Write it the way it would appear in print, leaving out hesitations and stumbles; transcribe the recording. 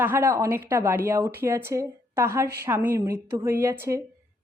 তাহারা অনেকটা বাড়িয়া উঠিয়াছে, তাহার স্বামীর মৃত্যু হইয়াছে।